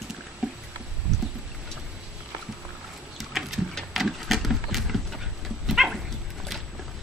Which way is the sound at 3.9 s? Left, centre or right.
Centre.